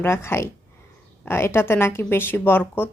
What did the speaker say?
খাই। এটাতে নাকি বেশি বরকত।